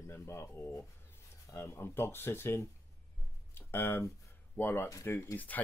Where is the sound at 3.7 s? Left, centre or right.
Left.